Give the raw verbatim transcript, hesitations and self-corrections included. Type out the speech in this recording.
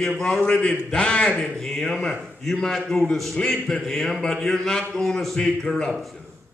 You've already died in him. You might go to sleep in him, but you're not going to see corruption.